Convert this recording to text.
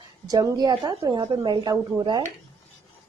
जम गया था तो यहाँ पे मेल्ट आउट हो रहा है।